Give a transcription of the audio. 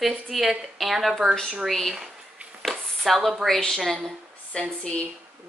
50th anniversary celebration Scentsy.